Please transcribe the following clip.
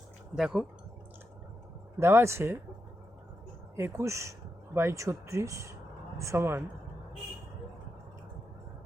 দেখো, দেওয়া আছে 21/36 সমান।